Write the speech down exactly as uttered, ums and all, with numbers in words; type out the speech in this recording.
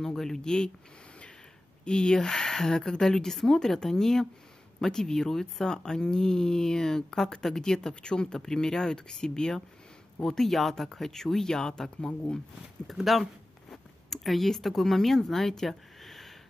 Много людей. И когда люди смотрят, они мотивируются, они как-то где-то в чем-то примеряют к себе. Вот и я так хочу, и я так могу. И когда есть такой момент, знаете,